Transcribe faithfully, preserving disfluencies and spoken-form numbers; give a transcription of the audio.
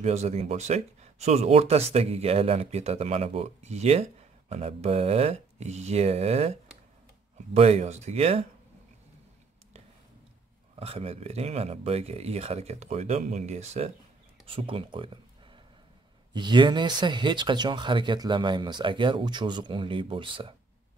Yozadigan bo'lsak, so'z o'rtasidagiga aylanib ketadi mana bu y, mana b, y, b yozdik. Ahamiyat bering, mana b ga i harakat qo'ydim, bunga esa sukun qo'ydim. Y ni esa hech qachon harakatlamaymiz agar u cho'ziq unli bo'lsa.